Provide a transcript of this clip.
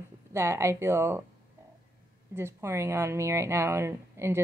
that I feel just pouring on me right now, and